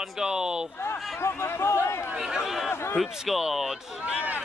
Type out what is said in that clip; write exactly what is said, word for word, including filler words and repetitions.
On goal. Hoop scored.